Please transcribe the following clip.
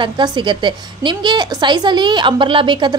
ತನಕ ಸಿಗುತ್ತೆ. ನಿಮಗೆ ಸೈಜಲ್ಲಿ ಅಂಬರ್ಲಾ ಬೇಕಾದ್ರೆ.